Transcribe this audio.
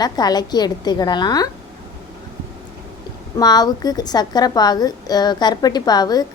கலக்கி எடுத்துக்கிடலாம். மாவுக்கு சர்க்கரை பாகு, கருப்பட்டி பாகு.